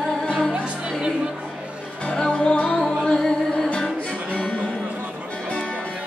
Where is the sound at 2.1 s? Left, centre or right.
Left.